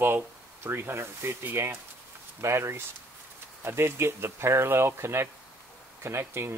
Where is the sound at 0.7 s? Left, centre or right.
Right.